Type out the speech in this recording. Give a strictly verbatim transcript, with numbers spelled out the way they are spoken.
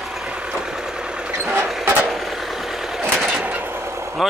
Ну,